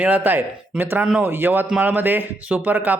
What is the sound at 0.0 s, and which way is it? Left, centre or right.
Speech, right.